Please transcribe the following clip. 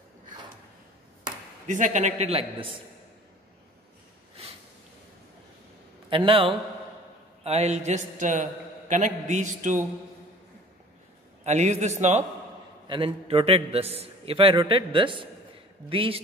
These are connected like this. And now I'll just connect these two. I'll use this knob and then rotate this. If I rotate this, these